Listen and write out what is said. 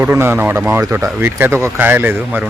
తోట ఉన్నది అన్నమాట, మామిడి తోట. వీటికైతే ఒక కాయ లేదు మరి.